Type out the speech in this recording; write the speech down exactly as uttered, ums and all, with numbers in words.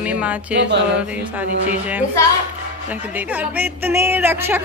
माचिस और ये सारी चीज़ें रख देती। घर पे इतने रक्षा।